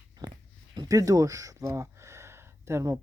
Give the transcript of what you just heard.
Підошва.